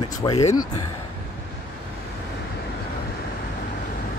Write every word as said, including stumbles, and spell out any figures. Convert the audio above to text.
Its way in.